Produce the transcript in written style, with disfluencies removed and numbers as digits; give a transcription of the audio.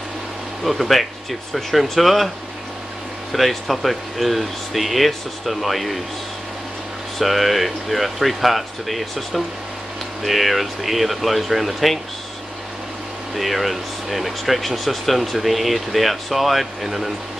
Welcome back to Jeff's Fishroom Tour. Today's topic is the air system I use. So there are three parts to the air system. There is the air that blows around the tanks, there is an extraction system to vent air to the outside, and an